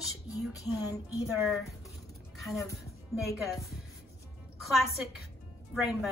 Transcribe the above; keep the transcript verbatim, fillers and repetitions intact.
You can either kind of make a classic rainbow.